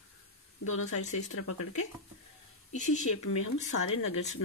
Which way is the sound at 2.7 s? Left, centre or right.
Centre.